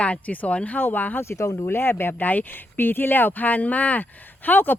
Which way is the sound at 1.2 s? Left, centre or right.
Left.